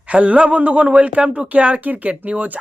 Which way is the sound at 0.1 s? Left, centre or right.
Right.